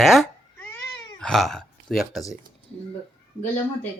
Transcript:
हा हा हा तू एकटाच आहे. बघ, गलम होते.